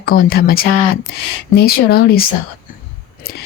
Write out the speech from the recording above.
กรธรรมชาติ Natural Resource.